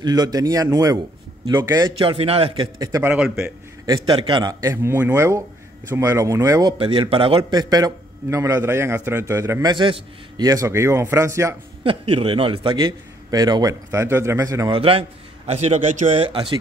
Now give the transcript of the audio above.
Lo tenía nuevo. Lo que he hecho al final es que este paragolpe, este Arkana, es muy nuevo. Es un modelo muy nuevo. Pedí el paragolpes, pero no me lo traían hasta dentro de 3 meses. Y eso que vivo en Francia y Renault está aquí. Pero bueno, hasta dentro de 3 meses no me lo traen. Así lo que he hecho es, así.